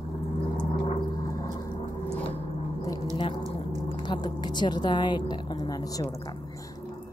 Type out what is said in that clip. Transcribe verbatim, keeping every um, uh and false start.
ഇതെല്ലാം പതുക്കെ ചെറുതായിട്ട് ഒന്ന് നനച്ചു കൊടുക്കാം.